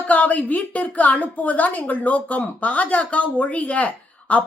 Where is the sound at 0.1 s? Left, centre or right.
Left.